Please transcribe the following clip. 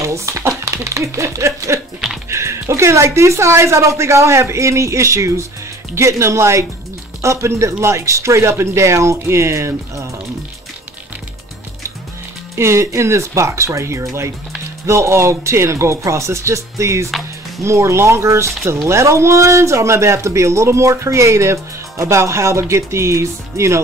Okay, like these size, I don't think I'll have any issues getting them like up and like straight up and down in this box right here. Like they'll all tend to go across. It's just these more longer stiletto ones. I'm gonna have to be a little more creative about how to get these, you know,